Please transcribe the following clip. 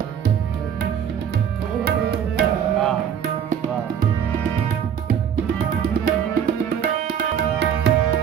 वाह।